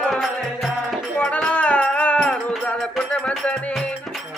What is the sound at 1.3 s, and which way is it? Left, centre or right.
Music, left.